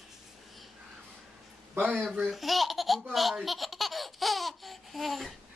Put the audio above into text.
Bye, Everett. Bye-bye.